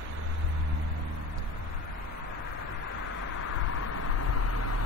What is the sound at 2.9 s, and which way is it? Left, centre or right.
Vehicle, left.